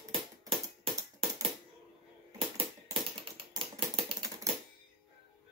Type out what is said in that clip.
(no speech)